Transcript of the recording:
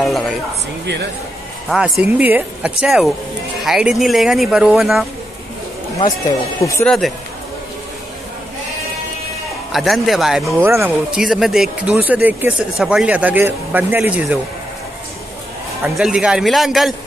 लगा ये। सिंग भी है ना? हाँ, सिंग भी है, अच्छा है वो। हाइट इतनी लेगा नहीं, पर वो ना मस्त है, वो खूबसूरत है। अदंत है भाई, मैं बोल रहा ना, वो चीज़ मैं दूर से देख के सपड़ लिया था कि बनने वाली चीज़ है वो। अंकल दिखा, मिला अंकल?